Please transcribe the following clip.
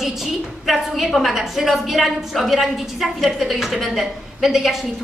Dzieci pracuje, pomaga przy rozbieraniu, przy obieraniu dzieci. Za chwileczkę to jeszcze będę jaśniej.